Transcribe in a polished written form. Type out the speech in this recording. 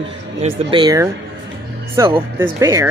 There's the bear. So this bear.